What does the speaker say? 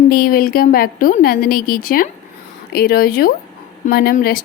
అండి, welcome back to Nandini kitchen. ఈరోజు మనం